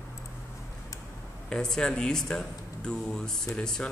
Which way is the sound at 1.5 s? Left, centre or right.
Centre.